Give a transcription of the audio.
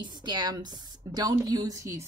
Stamps, don't use his